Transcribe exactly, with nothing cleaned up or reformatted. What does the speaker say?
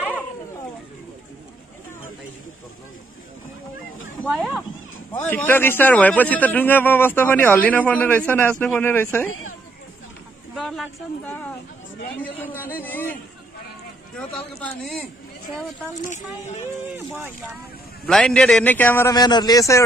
TikTok star भएपछि त डुङ्गामा बस्दा पनि हल्लिन पर्ने रहेछ, नाच्नु पर्ने रहेछ है। डर लाग्छ नि त। ब्लाइन्डेड हेर्ने क्यामेराम्यानहरूले यसै।